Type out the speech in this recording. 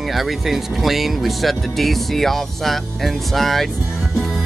Everything's clean. We set the DC offset inside.